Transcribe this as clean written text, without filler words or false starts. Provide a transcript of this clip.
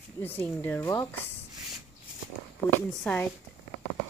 Using the rocks, put inside.